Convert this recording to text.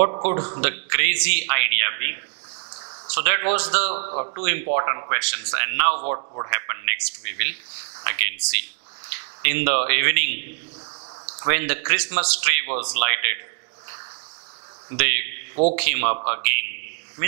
What could the crazy idea be? So that was the two important questions, and now what would happen next we will again see. In the evening, when the Christmas tree was lighted, they woke him up again.